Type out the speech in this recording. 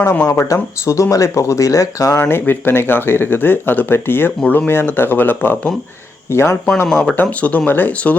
மாவட்டம் சுதுமலை பகுதியில் காணி விற்பனைக்காக இருக்குது. அது பற்றிய முழுமையான தகவலை பார்ப்போம். யாழ்ப்பாணம் மாவட்டம் சுதுமலை.